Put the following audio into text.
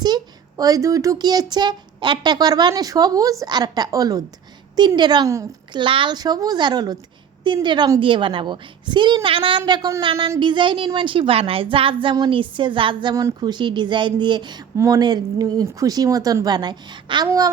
ওই দুইটুকি হচ্ছে, একটা করবানে সবুজ আর একটা হলুদ, তিনটে রং, লাল সবুজ আর হলুদ, তিনটে রং দিয়ে বানাবো। সিঁড়ি নানান রকম নানান ডিজাইনের মানুষই বানায়, যার যেমন ইচ্ছে, যার যেমন খুশি ডিজাইন দিয়ে মনের খুশি মতন বানায়। আমিও।